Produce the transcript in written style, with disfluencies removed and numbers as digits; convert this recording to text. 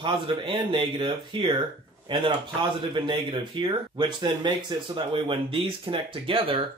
Positive and negative here, and then a positive and negative here, which then makes it so that way when these connect together,